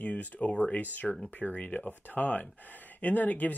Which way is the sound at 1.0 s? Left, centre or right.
Centre.